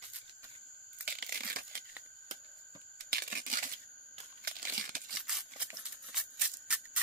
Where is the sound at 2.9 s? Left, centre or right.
Right.